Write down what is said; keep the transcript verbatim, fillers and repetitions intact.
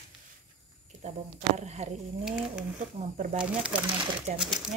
Kita bongkar hari ini untuk memperbanyak dan mempercantiknya.